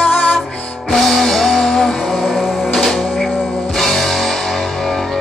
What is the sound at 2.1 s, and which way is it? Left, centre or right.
Music, centre.